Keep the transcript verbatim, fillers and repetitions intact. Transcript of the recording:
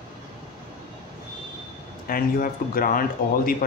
And you have to grant all the